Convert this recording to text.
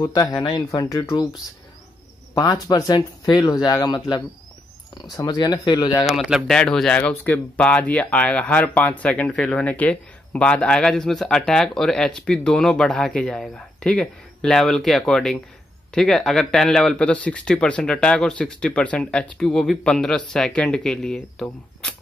होता है ना infantry troops 5% fail हो जाएगा, मतलब समझ गया ना, फेल हो जाएगा मतलब डेड हो जाएगा। उसके बाद ये आएगा, हर 5 सेकंड फेल होने के बाद आएगा, जिसमें से अटैक और एचपी दोनों बढ़ा के जाएगा, ठीक है, लेवल के अकॉर्डिंग, ठीक है। अगर 10 लेवल पे तो 60% अटैक और 60% एचपी, वो भी 15 सेकंड के लिए। तो।